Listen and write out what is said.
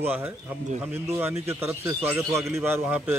हुआ है। हम हिंदू वाहिनी के तरफ से स्वागत हुआ। अगली बार वहाँ पे।